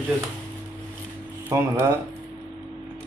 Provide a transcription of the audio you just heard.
Sonra.